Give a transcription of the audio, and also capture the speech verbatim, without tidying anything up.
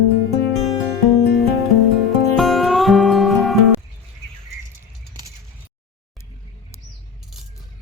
(no speech)